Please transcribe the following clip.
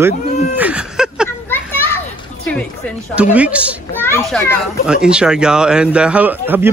Good. 2 weeks in Siargao. 2 weeks? In Siargao. In Siargao. And how have you